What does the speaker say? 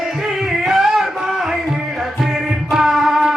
தீயோர் மாய்ந்திட சிரிப்பார்.